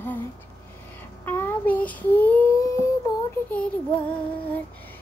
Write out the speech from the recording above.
I miss you more than anyone.